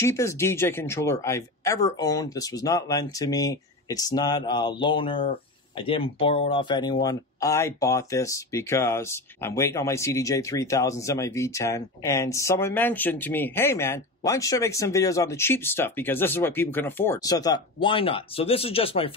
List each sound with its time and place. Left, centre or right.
0.0 s speech: centre